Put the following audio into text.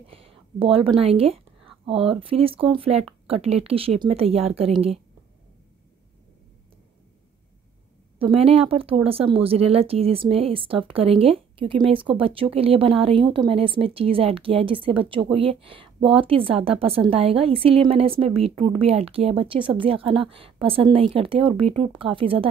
Ball बनाएंगे और फिर इसको हम फ्लैट कटलेट की शेप में तैयार करेंगे। तो मैंने यहाँ पर थोड़ा सा मोज़रेला चीज़ इसमें स्टफ्ड करेंगे, क्योंकि मैं इसको बच्चों के लिए बना रही हूँ तो मैंने इसमें चीज़ ऐड किया है जिससे बच्चों को ये बहुत ही ज़्यादा पसंद आएगा। इसीलिए मैंने इसमें बीटरूट भी ऐड किया है। बच्चे सब्जियाँ खाना पसंद नहीं करते और बीटरूट काफ़ी ज़्यादा।